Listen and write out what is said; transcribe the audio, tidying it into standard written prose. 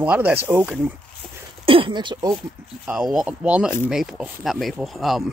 A lot of that's oak and mix of oak, walnut and maple, not maple,